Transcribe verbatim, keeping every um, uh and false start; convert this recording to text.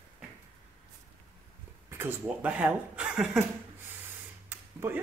Because what the hell? But yeah.